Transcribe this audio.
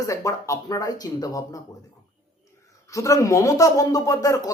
একবার আপনারাই চিন্তা ভাবনা করে দেখুন। সুতরাং মমতা বন্দ্যোপাধ্যায়ের